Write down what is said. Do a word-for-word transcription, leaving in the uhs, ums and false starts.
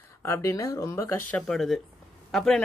அப்படின்னு ரொம்ப கஷ்டப்படுது. அப்புறம் என்ன?